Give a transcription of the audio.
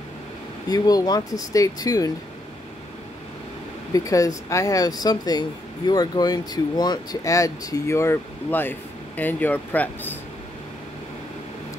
You will want to stay tuned because I have something you are going to want to add to your life and your preps.